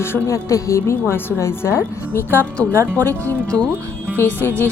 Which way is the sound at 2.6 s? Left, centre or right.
Left.